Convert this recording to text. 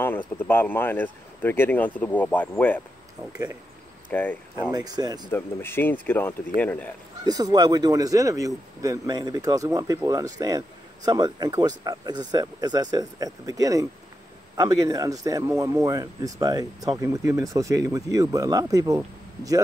Anonymous, but the bottom line is they're getting onto the World Wide Web. Okay. Okay. That makes sense. The machines get onto the internet. This is why we're doing this interview, then, mainly because we want people to understand some of, and of course, as I said at the beginning, I'm beginning to understand more and more just by talking with you and associating with you. But a lot of people just